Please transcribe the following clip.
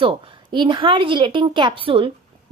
So in hard gelatin capsule.